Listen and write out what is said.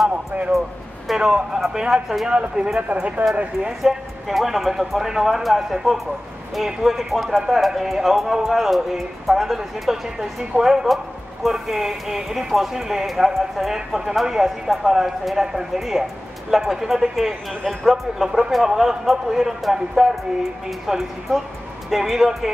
Pero apenas accedían a la primera tarjeta de residencia, que bueno, me tocó renovarla hace poco. Tuve que contratar a un abogado pagándole 185 euros porque era imposible acceder, porque no había citas para acceder a extranjería. La cuestión es de que los propios abogados no pudieron tramitar mi solicitud debido a que